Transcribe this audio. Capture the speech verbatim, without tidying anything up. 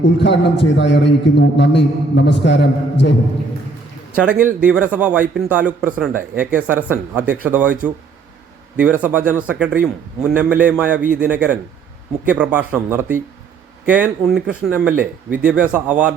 ഉദ്ഘാടനം ചെയ്തതായി അറിയിക്കുന്നു. നന്ദി, നമസ്കാരം, ജയ് ഹിന്ദ്. ചടങ്ങിൽ Dheevara Sabha Vypin taluk president A K സരസൻ അധ്യക്ഷത വഹിച്ചു. ധീവരസഭ ജനറൽ സെക്രട്ടറിയും മുൻ എം എൽ എയുമായ വി ദിനകരൻ മുഖ്യപ്രഭാഷണം നടത്തി. K N Unnikrishnan M L A വിദ്യാഭ്യാസ അവാർഡ്.